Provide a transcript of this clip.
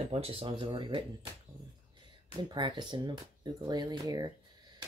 A bunch of songs I've already written. I've been practicing ukulele here.